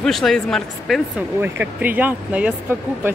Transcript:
Вышла из Маркс Спенсер. Ой, как приятно, я с покупочкой.